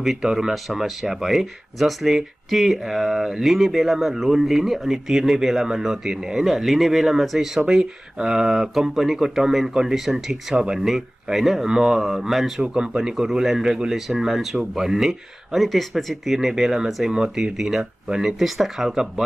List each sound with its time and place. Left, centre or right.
0.0 s speech: centre
11.6 s speech: centre
12.6 s speech: centre